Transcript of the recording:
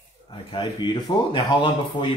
Okay, beautiful. Now hold on before you